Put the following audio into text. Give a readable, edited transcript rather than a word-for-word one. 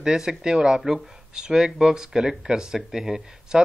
दे सकते हैं और आप लोग swag box collect कर सकते हैं। साथ।